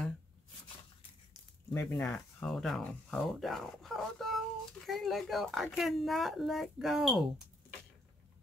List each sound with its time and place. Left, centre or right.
1.7 s speech: centre